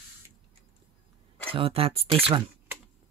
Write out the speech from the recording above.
So that's this one.